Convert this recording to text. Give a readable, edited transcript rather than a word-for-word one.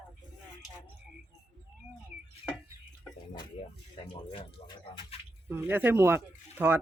ใส่หมวกเยอะใส่หมวกเยอะบอกให้ฟัง อย่าใส่หมวกถอด